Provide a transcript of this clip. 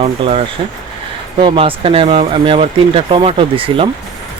Colour আসে। তো মাঝখানে আমি আবার 3টা টমেটো দিছিলাম।